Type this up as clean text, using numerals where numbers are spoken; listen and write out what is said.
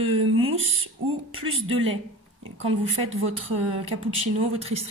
Mousse ou plus de lait quand vous faites votre cappuccino, votre.